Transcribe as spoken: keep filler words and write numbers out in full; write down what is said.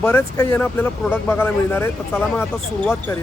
बरेच काही आहे ना आपल्याला प्रोडक्ट बघायला मिळणार आहे. तर चला मग आता सुरुवात करूया.